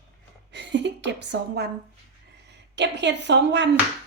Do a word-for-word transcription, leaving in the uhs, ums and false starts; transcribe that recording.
เก็บสองวัน เก็บเห็ดสองวัน